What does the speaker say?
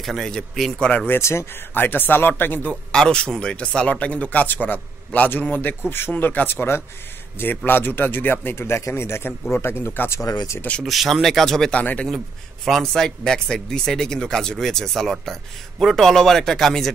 এখানে এই যে প্রিন্ট করা রয়েছে। আর এটা সালোয়ারটা কিন্তু আরো সুন্দর, এটা সালোয়ারটা কিন্তু কাজ করা, প্লাজোর মধ্যে খুব সুন্দর কাজ করা। যে প্লাজোটা যদি আপনি একটু দেখেন, এই দেখেন পুরোটা কিন্তু কাজ করা রয়েছে। এটা শুধু সামনে কাজ হবে তা না, এটা কিন্তু front side back side দুই সাইডে কিন্তু কাজ রয়েছে। সালোয়ারটা পুরোটা অল ওভার একটা কামিজের।